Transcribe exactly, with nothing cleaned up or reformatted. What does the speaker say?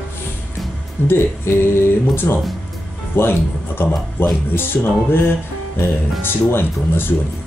で、えー、もちろんワインの仲間、ワインの一種なので、えー、白ワインと同じように。